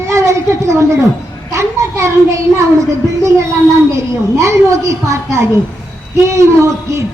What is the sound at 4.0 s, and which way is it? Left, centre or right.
A child's voice, right.